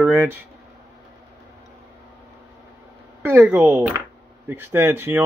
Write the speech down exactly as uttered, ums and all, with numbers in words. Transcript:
Inch. Big old extension.